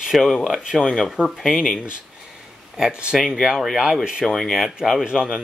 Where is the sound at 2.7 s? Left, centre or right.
Centre.